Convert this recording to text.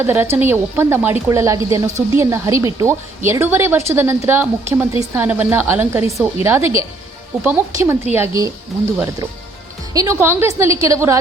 ರಚನೆಯ ಒಪ್ಪಂದ ಮಾಡಿಕೊಳ್ಳಲಾಗಿದೆ ಅನ್ನೋ ಸುದ್ದಿಯನ್ನು ಹರಿಬಿಟ್ಟು 2.5 ವರ್ಷದ ನಂತರ ಮುಖ್ಯಮಂತ್ರಿ ಸ್ಥಾನವನ್ನ ಅಲಂಕರಿಸೋ ಇರಾದೆಗೆ ಉಪಮುಖ್ಯಮಂತ್ರಿಯಾಗಿ ಮುಂದುವರೆದರು. ಇನ್ನು ಕಾಂಗ್ರೆಸ್ನಲ್ಲಿ ಕೆಲವು